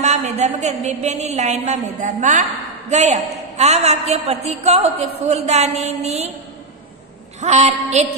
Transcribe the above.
મેદાનમાં ગયા, બે બેની લાઈનમાં મેદાનમાં ગયા. આ વાક્ય પરથી કહો કે ફૂલદાનીની હાર એટલે.